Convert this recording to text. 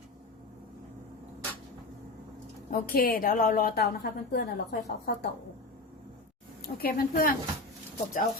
โอเค เดี๋ยวเรารอเตานะคะเพื่อนๆแล้วเราค่อยเข้าเตาอบ โอเคเพื่อนๆกบจะเอา